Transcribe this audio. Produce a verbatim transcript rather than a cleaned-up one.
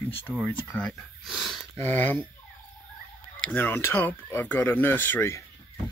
Storage crate. Um, and then on top, I've got a nursery.